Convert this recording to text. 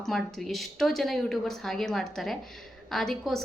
ಮಾಡ್ತೀವಿ. ಎಷ್ಟೋ ಜನ ಯೂಟ್ಯೂಬರ್ಸ್ ಹಾಗೆ ಮಾಡ್ತಾರೆ. ಅದಕ್ಕೋಸ್ಕರ.